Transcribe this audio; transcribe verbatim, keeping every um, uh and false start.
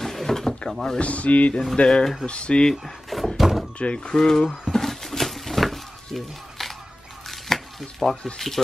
Got my receipt in there. Receipt. J. Crew. Let's see. This box is super